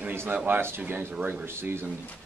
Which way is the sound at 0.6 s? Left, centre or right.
Right.